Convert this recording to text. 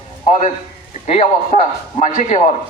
হদে কি অবস্থা? মাইনষে কি হর?